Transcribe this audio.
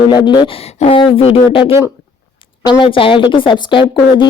লাগলে আমার ভিডিওটাকে, আমার চ্যানেলটাকে সাবস্ক্রাইব করে দিও।